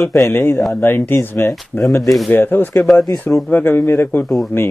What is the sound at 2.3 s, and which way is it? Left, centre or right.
Speech, left.